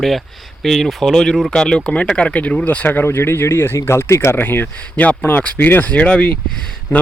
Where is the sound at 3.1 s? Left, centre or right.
Left.